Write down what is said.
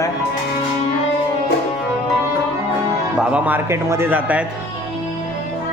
बाबा मार्केटमध्ये जात आहेत.